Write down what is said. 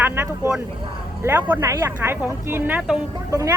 นนะทุกคน แล้วคนไหนอยากขายของกินนะ ตรงเนี้ย